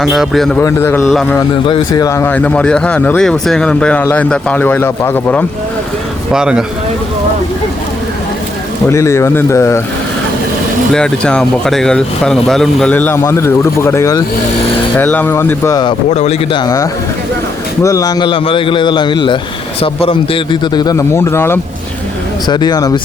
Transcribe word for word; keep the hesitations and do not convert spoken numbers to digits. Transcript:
அப்படி அந்த வேண்டுதல்கள் எல்லாமே வந்து நிறைவு செய்கிறாங்க. இந்த மாதிரியாக நிறைய விஷயங்கள் இன்றைய நாளில் இந்த காணொளி வாயிலாக பார்க்க போகிறோம். பாருங்கள், வெளியிலேயே வந்து இந்த விளையாட்டு சாம்பு கடைகள் பாருங்கள், பலூன்கள் எல்லாம் வந்துட்டு உடுப்பு கடைகள் எல்லாமே வந்து இப்போ போட வலிக்கிட்டாங்க. முதல் நாங்கள்லாம் விலைகள் இதெல்லாம் இல்லை. சப்பரம் தேர் தீர்த்தத்துக்கு தான் இந்த மூன்று நாளும் சரியான.